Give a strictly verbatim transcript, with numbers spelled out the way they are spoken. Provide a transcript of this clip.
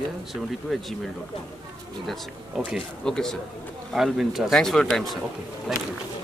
Seventy two at gmail dot com. That's it. Okay. Okay, sir. I'll be in touch. Thanks for your time, sir. Okay, thank you.